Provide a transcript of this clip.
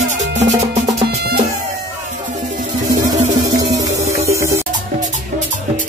(no speech)